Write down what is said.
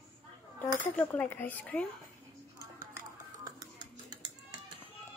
Does it look like ice cream?